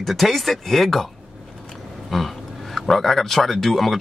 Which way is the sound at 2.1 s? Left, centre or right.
Centre.